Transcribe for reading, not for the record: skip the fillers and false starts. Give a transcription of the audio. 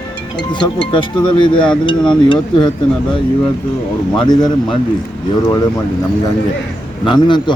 ಅದು ಸ್ವಲ್ಪ ಕಷ್ಟದಲ್ಲಿದೆ. ಆದ್ದರಿಂದ ನಾನು ಇವತ್ತು ಹೇಳ್ತೇನಲ್ಲ, ಇವತ್ತು ಅವ್ರು ಮಾಡಿದ್ದಾರೆ ಮಾಡಲಿ, ದೇವರು ಒಳ್ಳೆ ಮಾಡಲಿ. ನಮ್ಗೆ ಹಂಗೆ ನನಗಂತೂ.